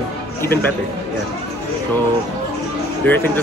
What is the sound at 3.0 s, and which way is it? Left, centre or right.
Speech, centre.